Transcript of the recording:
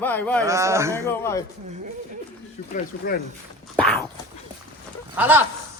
Bye, bye. Assalamualaikum, bye. Shukran, shukran. Khalas.